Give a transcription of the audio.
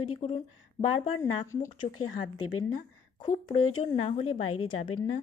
তৈরি করুন। বারবার নাক মুখ চোখে হাত দেবেন না। খুব প্রয়োজন না হলে বাইরে যাবেন না।